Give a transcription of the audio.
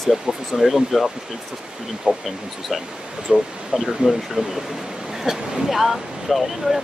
Sehr professionell und wir hatten stets das Gefühl, in Top-Händen zu sein. Also kann ich euch nur einen schönen Urlaub wünschen. Ja. Ciao. Schönen Urlaub.